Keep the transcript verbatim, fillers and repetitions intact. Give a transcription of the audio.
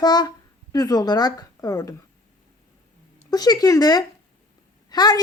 Düz olarak ördüm. Bu şekilde her